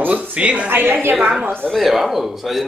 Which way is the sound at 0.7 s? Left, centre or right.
Right.